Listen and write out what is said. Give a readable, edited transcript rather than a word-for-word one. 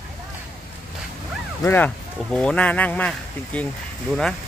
นู่นน่ะโอ้โหน่านั่งมากจริงๆดูนะ